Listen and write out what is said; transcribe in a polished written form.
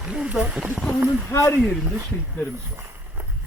Burada bu sahanın her yerinde şehitlerimiz var.